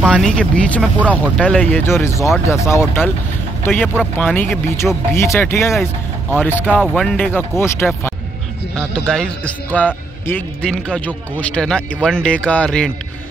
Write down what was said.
पानी के बीच में पूरा होटल है ये, जो रिजॉर्ट जैसा होटल, तो ये पूरा पानी के बीचों बीच है, ठीक है गाइस। और इसका वन डे का कॉस्ट है, हाँ तो गाइस इसका एक दिन का जो कॉस्ट है ना, वन डे का रेंट।